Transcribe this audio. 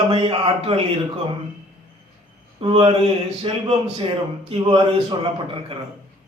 ஆற்றல் இருக்கும், இவ்வாறு செல்வம் சேரும், இவ்வாறு சொல்லப்பட்டிருக்கிறது.